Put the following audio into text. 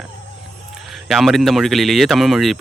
யாமறிந்த மொழிகளிலேயே தமிழ் மொழி.